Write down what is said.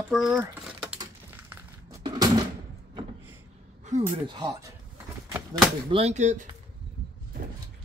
Pepper. Whew, it is hot. Another big blanket.